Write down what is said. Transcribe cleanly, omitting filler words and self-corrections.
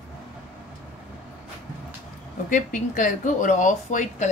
Okay, pink கலருக்கு ஒரு of white colour.